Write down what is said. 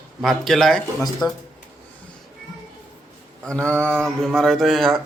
भात केला आहे मस्त. आणि बिमार आहे तर ह्या.